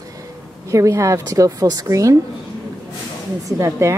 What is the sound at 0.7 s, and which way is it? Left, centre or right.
Speech, right.